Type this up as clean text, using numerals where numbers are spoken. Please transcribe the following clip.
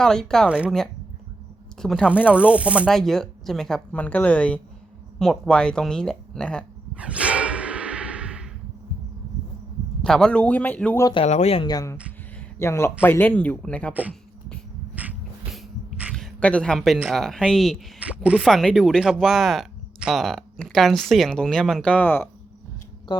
129 อะไรพวกเนี้ย คือมันทำให้เราโลภเพราะมันได้เยอะใช่ไหมครับ มันก็เลย หมดไวตรงนี้แหละนะฮะ ถามว่ารู้ใช่ไหมรู้แล้วแต่เราก็ยังไปเล่นอยู่นะครับผม ก็จะทำเป็นให้คุณผู้ฟังได้ดูด้วยครับว่าการเสี่ยงตรงนี้มันก็